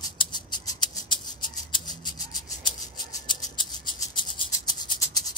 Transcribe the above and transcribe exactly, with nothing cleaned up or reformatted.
(no speech)